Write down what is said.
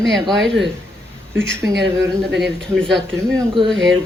Gayrı 3000 lira verin de ben evi temizlettirmiyorum ki. Her.